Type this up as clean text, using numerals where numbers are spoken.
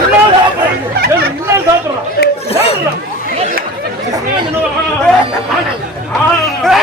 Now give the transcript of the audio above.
என்ன சாப்பிடுறான்? என்ன சாப்பிடுறான்? சாப்பிடுறான்.